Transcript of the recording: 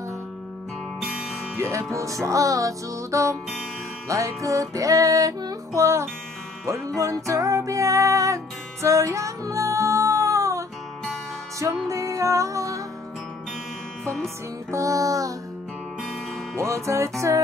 也不说主动来个电话，问问这边怎样了，兄弟啊，放心吧，我在这。